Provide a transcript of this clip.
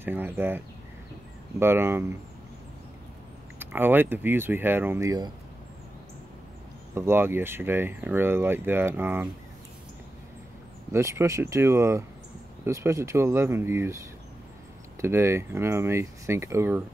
Like that. But I like the views we had on the vlog yesterday. I really like that. Let's push it to 11 views today. I know I may think